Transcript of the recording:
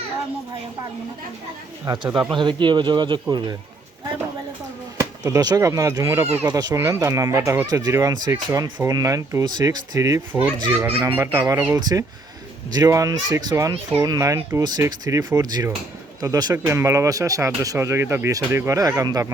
পারবো ভাইয়া, পারবো না কেন? আচ্ছা, তো আপনার সাথে কীভাবে যোগাযোগ করবে? ভাই, মোবাইলে করবো। তো দর্শক, আপনারা ঝুমুর আপুর কথা শুনলেন। তার নাম্বারটা হচ্ছে 01614926340। আমি নাম্বারটা আবারও বলছি, 01614926340। তো দর্শক, প্রেম ভালোবাসা, সাহায্য সহযোগিতা, বিয়ে শাদী করে একান্ত আপনার।